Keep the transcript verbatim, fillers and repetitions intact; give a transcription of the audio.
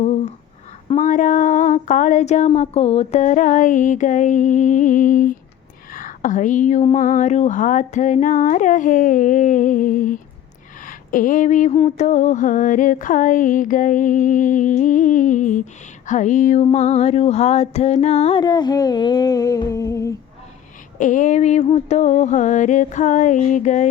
મારા કાળજામાં કોતરાઈ ગઈ. હૈયું મારું હાથ ના રહે એવી હું તો હરખાઈ ગઈ. હૈયું મારું હાથ ના રહે એવી હું તો હરખાઈ ગઈ.